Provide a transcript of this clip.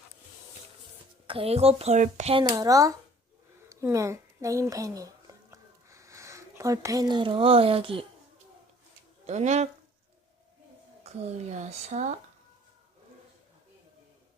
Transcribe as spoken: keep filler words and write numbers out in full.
그리고 볼펜으로, 아니면 네임펜이 볼펜으로 여기 눈을 그려서.